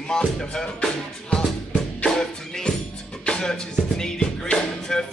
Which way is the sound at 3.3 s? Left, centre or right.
Centre.